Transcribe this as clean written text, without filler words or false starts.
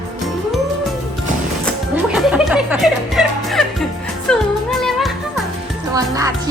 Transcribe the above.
สูงอะไรวะ ระวังหน้า